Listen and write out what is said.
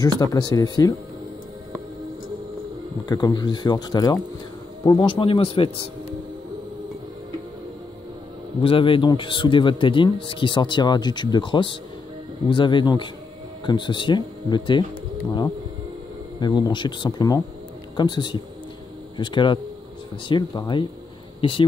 Juste à placer les fils. Donc comme je vous ai fait voir tout à l'heure. Pour le branchement du MOSFET, vous avez donc soudé votre T-DIN, ce qui sortira du tube de crosse. Vous avez donc comme ceci, le T, voilà. Et vous branchez tout simplement comme ceci. Jusqu'à là, c'est facile, pareil. Ici,